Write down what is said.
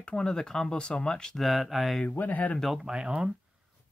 One of the combos so much that I went ahead and built my own.